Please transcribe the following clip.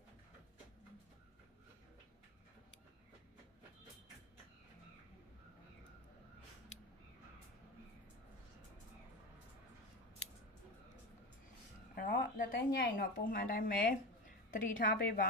အဲ့တော့လက်သည်းညှပ်ရင်တော့ပုံမှန်တိုင်းပဲသတိထားပေးပါ။